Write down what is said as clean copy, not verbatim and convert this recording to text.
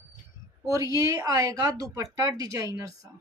और ये आएगा दुपट्टा डिजाइनर सा।